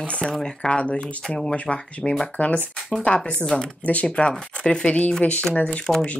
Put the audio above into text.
No mercado, a gente tem algumas marcas bem bacanas. Não tá precisando, deixei pra lá. Preferi investir nas esponjinhas.